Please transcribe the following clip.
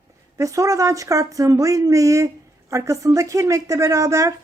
Ve sonradan çıkarttığım bu ilmeği arkasındaki ilmekle beraber.